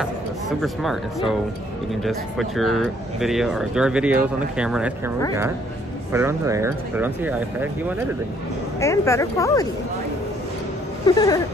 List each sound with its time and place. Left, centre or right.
0.0 s speech: centre
6.1 s speech: centre
8.7 s speech: centre
11.1 s speech: centre